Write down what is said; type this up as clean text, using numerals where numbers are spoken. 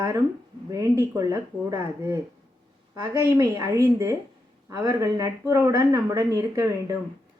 யாரும் வேண்டிக் கொள்ளக்கூடாது. பகைமை அழிந்து அவர்கள் நட்புறவுடன் நம்முடன் இருக்க வேண்டும்.